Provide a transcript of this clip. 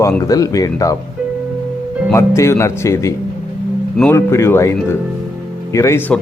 வாங்குதல் வேண்டாம். மத்தேயு நற்செய்தி நூல் பிரிவு 5. இறை.